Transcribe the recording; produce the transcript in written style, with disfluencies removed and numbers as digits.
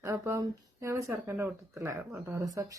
അപ്പം ഞങ്ങൾ ചെറുക്കന്റെ കൂട്ടത്തിലായിരുന്നു കേട്ടോ. റിസപ്ഷൻ.